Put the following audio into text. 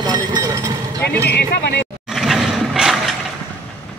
नाले की तरफ। यानी कि ऐसा बने।